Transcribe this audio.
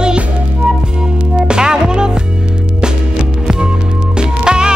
I wanna.